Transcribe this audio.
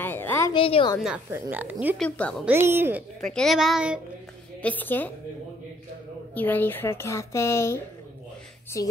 That video, I'm not putting that on YouTube, blah, blah, blah, forget about it. Biscuit, you ready for a cafe? So